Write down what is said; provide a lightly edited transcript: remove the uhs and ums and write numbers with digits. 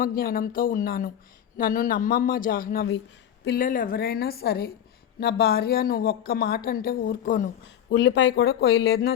జ్ఞానంతో ఉన్నాను. నన్ను నమ్మమ్మ జాహ్నవి. పిల్లలు ఎవరైనా సరే నా భార్య నువ్వు ఒక్క మాట అంటే ఊరుకోను. ఉల్లిపాయ కూడా కొయ్యలేదు నా.